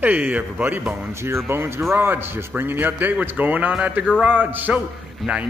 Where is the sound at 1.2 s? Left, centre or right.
Right.